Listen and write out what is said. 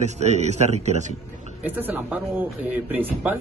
Esta reiteración? Este es el amparo principal.